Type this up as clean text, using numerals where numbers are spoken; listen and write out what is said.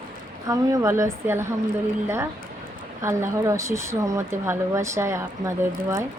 আমিও ভালো আছি আলহামদুলিল্লাহ, আল্লাহর অশেষ রহমতে, ভালোবাসায়, আপনাদের দোয়ায়।